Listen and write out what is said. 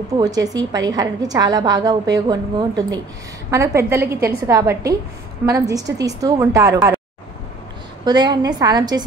ఉప్పు వచ్చేసి ఈ పరిహారానికి చాలా బాగా ఉపయోగంగా ఉంటుంది. మనకు పెద్దలకి తెలుసు కాబట్టి మనం దిష్టి తీస్తూ ఉంటారు. ఉదయాన్నే స్నానం చేసి.